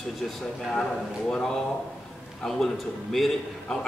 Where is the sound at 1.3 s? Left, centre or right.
Centre.